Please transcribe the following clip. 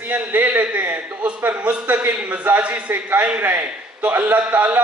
ले लेते हैं तो उस पर मुस्तकिल मिजाजी से कायम रहें तो अल्लाह ताला।